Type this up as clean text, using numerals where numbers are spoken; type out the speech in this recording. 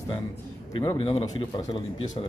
Están primero brindando el auxilio para hacer la limpieza de